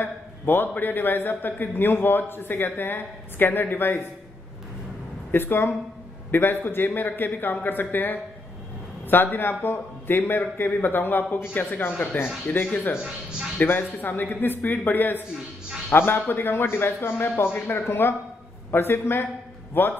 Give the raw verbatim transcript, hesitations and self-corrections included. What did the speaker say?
बहुत बढ़िया डिवाइस है, अब तक की न्यू वॉच इसे कहते हैं, स्कैनर डिवाइस। इसको हम डिवाइस को जेब में रख के भी काम कर सकते हैं। साथ ही मैं आपको जेब में रख के भी बताऊंगा आपको कि कैसे काम करते हैं। ये देखिए सर, डिवाइस के सामने कितनी स्पीड बढ़िया है इसकी। अब मैं आपको दिखाऊंगा डिवाइस को मैं पॉकेट में रखूंगा और सिर्फ मैं वॉच।